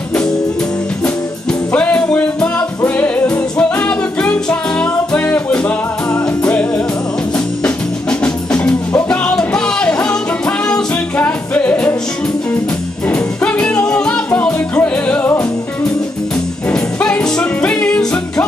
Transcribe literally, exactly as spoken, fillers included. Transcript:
Playing with my friends, we'll have a good time playing with my friends. We're gonna buy a hundred pounds of catfish, cook it all up on the grill, make some beans and